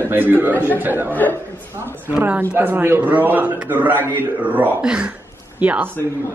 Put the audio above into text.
Maybe we should take that one out. Round the Ragged Rock. Round the Ragged Rock. Yeah.